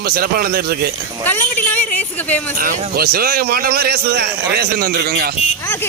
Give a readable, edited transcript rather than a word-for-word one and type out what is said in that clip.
ரொம்ப சிறப்பாக நடந்துட்டு இருக்கு. கல்லம்பட்டினாவே ரேஸுக்கு ஃபேமஸ். சிவகங்கை மாவட்டம்னா ரேஸ் தான், ரேஸ். வந்திருக்கோங்க. ஓகே.